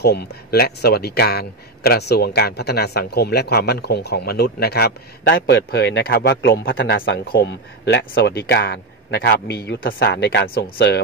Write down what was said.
คมและสวัสดิการ กระทรวงการพัฒนาสังคมและความมั่นคงของมนุษย์นะครับ ได้เปิดเผยนะครับว่ากรมพัฒนาสังคมและสวัสดิการนะครับ มียุทธศาสตร์ในการส่งเสริม